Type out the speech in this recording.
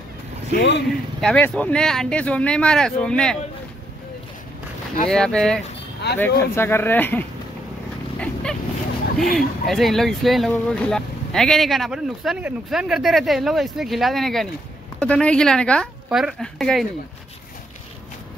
यहाँ पे सोमने आंटी, सोमने ही मारा सोमने। ये यहाँ पे खर्चा कर रहे हैं ऐसे इन लोग, इसलिए इन लोगों को खिला है क्या नहीं खाना, पर नुकसान नुकसान करते रहते हैं इन लोगों, इसलिए खिला देने का नहीं तो नहीं खिलाने का, पर का ही नहीं।